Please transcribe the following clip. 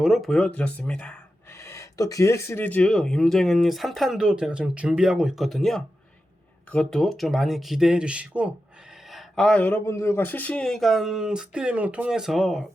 보여드렸습니다. 또 기획 시리즈 임정현님 3탄도 제가 좀 준비하고 있거든요. 그것도 좀 많이 기대해 주시고, 여러분들과 실시간 스트리밍을 통해서